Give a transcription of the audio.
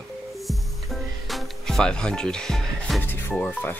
554,